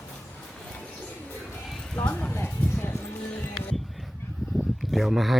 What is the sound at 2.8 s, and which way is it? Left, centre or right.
Music, left.